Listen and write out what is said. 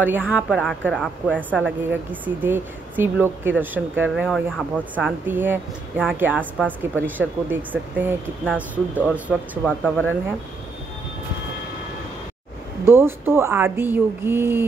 और यहाँ पर आकर आपको ऐसा लगेगा कि सीधे शिवलोक के दर्शन कर रहे हैं। और यहाँ बहुत शांति है। यहाँ के आसपास के परिसर को देख सकते हैं, कितना शुद्ध और स्वच्छ वातावरण है। दोस्तों, आदि योगी